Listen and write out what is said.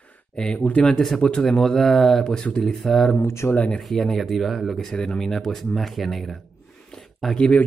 Últimamente se ha puesto de moda pues utilizar mucho la energía negativa, lo que se denomina pues magia negra. Aquí veo